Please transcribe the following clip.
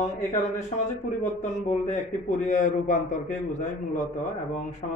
এই কারণে সামাজিক পরিবর্তন বলতে একটি রূপান্তরকে বোঝায় মূলত, এবং।